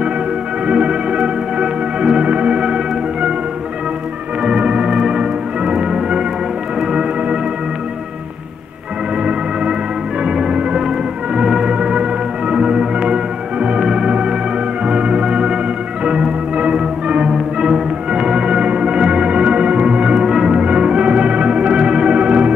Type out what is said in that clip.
(no speech)